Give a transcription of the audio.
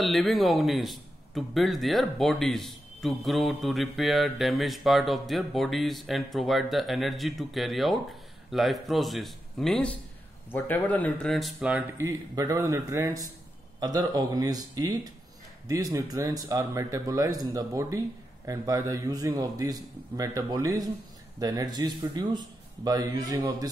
Living organisms to build their bodies, to grow, to repair damaged part of their bodies and provide the energy to carry out life process. Means whatever the nutrients plant eat, whatever the nutrients other organisms eat, these nutrients are metabolized in the body, and by the using of this metabolism the energy is produced. By using of this